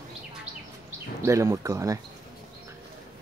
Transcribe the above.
Đây là một cửa này.